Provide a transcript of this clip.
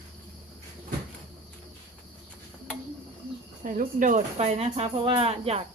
ใส่ลูกโดดไปนะคะ เพราะว่าอยาก